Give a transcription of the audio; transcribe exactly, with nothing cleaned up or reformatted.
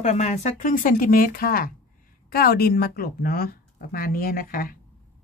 ประมาณสักครึ่งเซนติเมตรค่ะ ก็เอาดินมากลบเนาะประมาณนี้นะคะ